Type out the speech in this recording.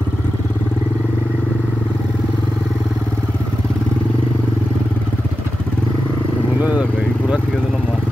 বলে যাবে, এই ঘোরা ঠিক আছে না।